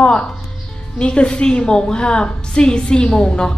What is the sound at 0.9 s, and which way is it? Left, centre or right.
A woman's voice, left.